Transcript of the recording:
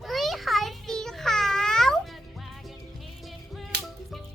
เฮ้ยหอยสีขาว